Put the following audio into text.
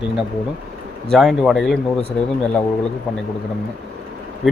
போதும். ஜாயிண்ட் வாடகையில் 100% எல்லா ஊர்களுக்கும் பண்ணி கொடுக்குறோமுங்க.